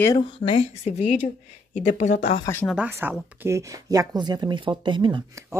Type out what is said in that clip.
Né, esse vídeo, e depois a faxina da sala, porque e a cozinha também falta terminar.